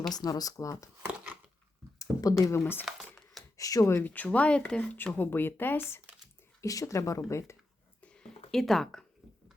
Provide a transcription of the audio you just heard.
Вас на розклад. Подивимось, що ви відчуваєте, чого боїтесь і що треба робити. І так,